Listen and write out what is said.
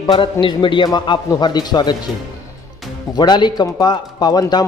Bharat news મીડિયામાં આપનું હાર્દિક સ્વાગત છે. વડાલી કંપા પાવનધામ.